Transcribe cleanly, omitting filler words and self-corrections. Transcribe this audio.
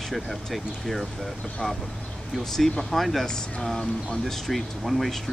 Should have taken care of the problem. You'll see behind us on this street, it's a one-way street.